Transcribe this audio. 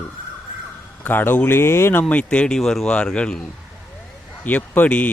கடவுளே நம்மை தேடி வருவார்கள். எப்படி?